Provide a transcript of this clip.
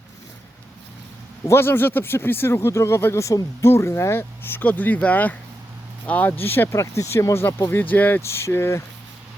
Uważam, że te przepisy ruchu drogowego są durne, szkodliwe, a dzisiaj praktycznie można powiedzieć,